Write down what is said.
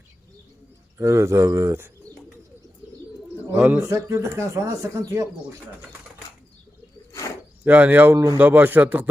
Evet abi, evet. Oyunu söktürdükten sonra sıkıntı yok bu kuşlarda. Yani yavruluğunda başlattıktan